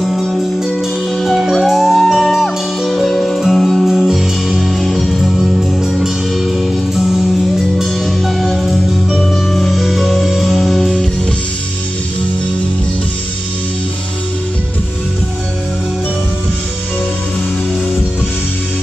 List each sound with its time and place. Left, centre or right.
0.0 s music: centre